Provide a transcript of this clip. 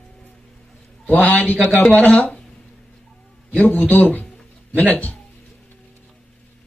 Twahandiika ka baraha y'oruguuto orwe minati.